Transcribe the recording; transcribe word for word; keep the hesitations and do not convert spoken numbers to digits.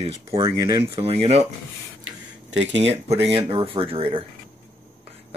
Just pouring it in, filling it up, taking it, putting it in the refrigerator.